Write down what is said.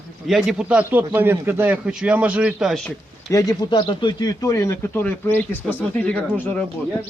Я депутат тот момент, когда я хочу, я мажоритарщик. Я депутат на той территории, на которой проедетесь, посмотрите, как нужно работать.